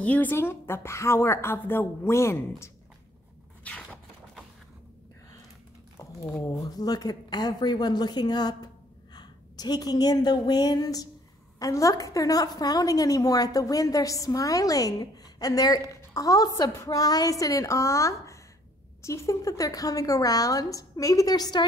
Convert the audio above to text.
Using the power of the wind. Oh, look at everyone looking up, taking in the wind. And look, they're not frowning anymore at the wind. They're smiling and they're all surprised and in awe. Do you think that they're coming around? Maybe they're starting.